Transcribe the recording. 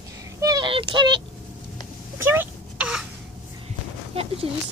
Yeah, little kitty. Kitty. Yeah, she just